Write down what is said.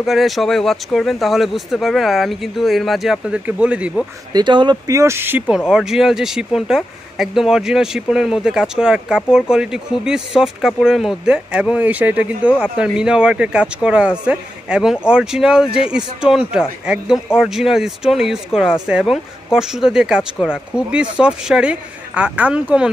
সহকারে সবাই ওয়াচ করবেন, তাহলে বুঝতে পারবেন। আর আমি কিন্তু এর মাঝে আপনাদেরকে বলে দিব। তো এটা হলো পিওর শিপন, অরিজিনাল যে শিপনটা, একদম অরিজিনাল শিপনের মধ্যে কাজ করা। আর কাপড় কোয়ালিটি খুবই সফট কাপড়ের মধ্যে, এবং এই শাড়িটা কিন্তু আপনার মিনা ওয়ার্কের কাজ করা আছে এবং অরিজিনাল যে স্টোনটা একদম original stone use করা আছে এবং করসুতা দিয়ে কাজ করা। খুবই সফট শাড়ি আর আনকমন।